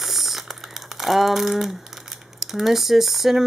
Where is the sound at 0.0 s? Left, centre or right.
Centre.